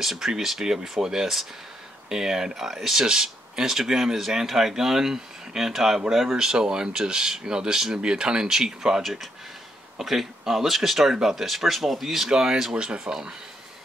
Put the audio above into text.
It's a previous video before this, and it's just Instagram is anti-gun, anti-whatever, so I'm just, you know, this is going to be a tongue-in-cheek project. Okay, let's get started about this. First of all, these guys, where's my phone?